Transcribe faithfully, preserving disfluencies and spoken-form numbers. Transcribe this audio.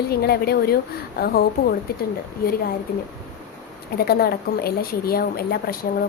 നിങ്ങളെവിടെ ഒരു ഹോപ്പ് കൊടുത്തിട്ടുണ്ട് ഈ ഒരു കാര്യത്തിന്. ഇതൊക്കെ നടക്കും, എല്ലാം ശരിയാവും, എല്ലാ പ്രശ്നങ്ങളും.